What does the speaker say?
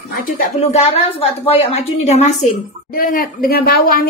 Makcu tak perlu garam sebab tempoyak Makcu ni dah masin. Dengan bawang ni.